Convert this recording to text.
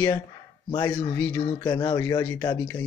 Mais um vídeo no canal Jorge Itabicanha.